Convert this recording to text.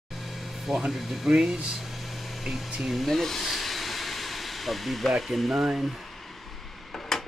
400 degrees, 18 minutes. I'll be back in 9.